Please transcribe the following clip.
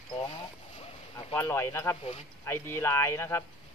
ของ ควานหลอยนะครับผม ID Line นะครับ